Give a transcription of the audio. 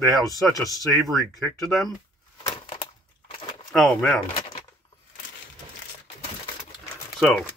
They have such a savory kick to them. Oh, man. So,